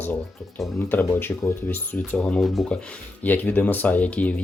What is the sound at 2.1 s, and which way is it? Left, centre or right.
Speech, centre.